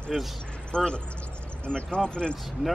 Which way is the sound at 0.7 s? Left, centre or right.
Left.